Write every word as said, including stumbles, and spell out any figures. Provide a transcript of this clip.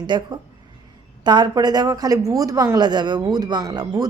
দেখো। তারপরে দেখো খালি ভূত বাংলা যাবে, ভূত বাংলা, ভূত।